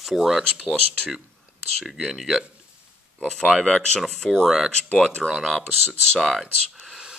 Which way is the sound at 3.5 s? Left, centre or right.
Centre.